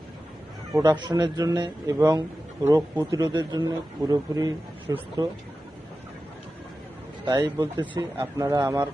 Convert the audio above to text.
প্রোডাকশনের জন্য এবং রোগ প্রতিরোধের জন্য পুরোপুরি সুস্থ। তাই বলতেছি, আপনারা আমার।